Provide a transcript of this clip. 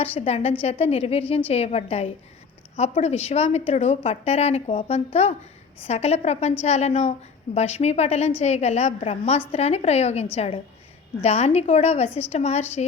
మహర్షి దండం చేత నిర్వీర్యం చేయబడ్డాయి. అప్పుడు విశ్వామిత్రుడు పట్టరాని కోపంతో సకల ప్రపంచాలను భస్మీపటలం చేయగల బ్రహ్మాస్త్రాన్ని ప్రయోగించాడు. దాన్ని కూడా వశిష్ఠ మహర్షి.